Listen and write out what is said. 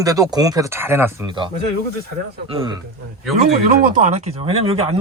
근데도 고무 패드 잘 해놨습니다. 맞아요. 여기도 잘 해놨어요. 여기도 이런 건 또 안 아끼죠. 왜냐면 여기 안.